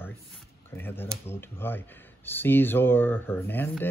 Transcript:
Sorry, I had that up a little too high. Cesar Hernandez.